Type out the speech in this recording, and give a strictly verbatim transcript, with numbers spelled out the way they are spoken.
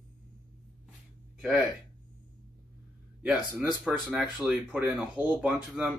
Okay. Yes, and this person actually put in a whole bunch of them.